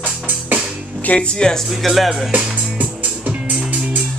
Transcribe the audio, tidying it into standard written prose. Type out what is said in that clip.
KTS, week 11.